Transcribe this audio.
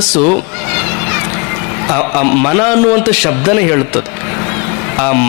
ಮನ ಅನ್ನುವಂಥ ಶಬ್ದನೇ ಹೇಳುತ್ತದೆ. ಆ.